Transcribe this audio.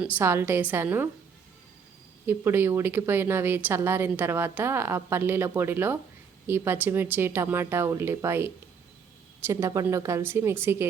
Salt వేసాను. ఇప్పుడు ఈ ఉడికిపోయినవి చల్లారిన తర్వాత ఆ పల్లీల పొడిలో ఈ పచ్చిమిర్చి, టమాటా, ఉల్లిపాయ, చింతపండు కలిసి మిక్సీకి.